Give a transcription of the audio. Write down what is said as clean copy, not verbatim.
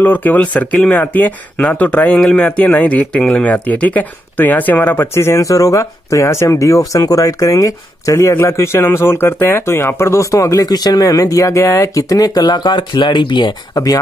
और केवल सर्किल में आती है, ना तो ट्राइएंगल में आती है ना ही रेक्टेंगल में आती है। ठीक है, तो यहाँ से हमारा 25 आंसर होगा। तो यहाँ से हम डी ऑप्शन को राइट करेंगे। चलिए अगला क्वेश्चन हम सोल्व करते हैं। तो यहाँ पर दोस्तों अगले क्वेश्चन में हमें दिया गया है कितने कलाकार खिलाड़ी भी हैं। अब यहाँ